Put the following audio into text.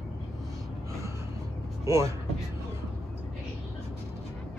1.